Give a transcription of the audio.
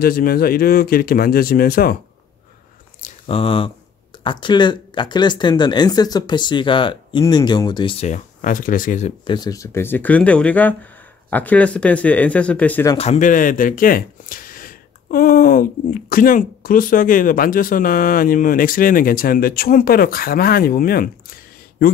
만져지면서 이렇게 이렇게 만져지면서 Achilles tendon enthesopathy가 있는 경우도 있어요. Achilles enthesopathy. 그런데 우리가 Achilles enthesopathy랑 감별해야 될 게 그냥 gross하게 만져서나 아니면 엑스레이는 괜찮은데 초음파를 가만히 보면.